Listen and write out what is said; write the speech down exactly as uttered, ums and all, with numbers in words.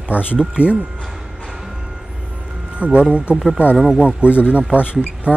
Parte do pino. Agora estão preparando alguma coisa ali na parte.